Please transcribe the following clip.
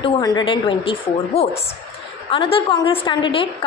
224 votes. Another Congress candidate,